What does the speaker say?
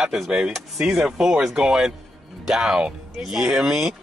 Got this, baby. Season 4 is going down. You hear me?